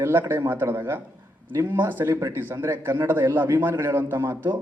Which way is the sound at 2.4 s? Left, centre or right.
Right.